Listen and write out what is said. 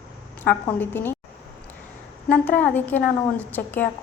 ಹಾಕ್ಕೊಂಡಿದ್ದೀನಿ. ನಂತರ ಅದಕ್ಕೆ ನಾನು ಒಂದು ಚಕ್ಕೆ.